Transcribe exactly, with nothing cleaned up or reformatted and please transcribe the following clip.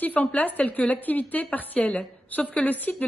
En place tels que l'activité partielle. Sauf que le site de